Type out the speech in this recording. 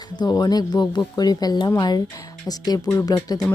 তো অনেক বক বক করে ফেললাম। আর আজকের পুরো ব্লগটা তোমরা।